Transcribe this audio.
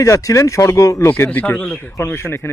যাচ্ছিলেন স্বর্গলোকের দিকে। স্বর্গলোকে। ইনফরমেশন এখানে।